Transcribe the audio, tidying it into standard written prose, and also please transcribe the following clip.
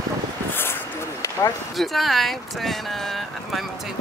Bye. Time doing, at the moment doing.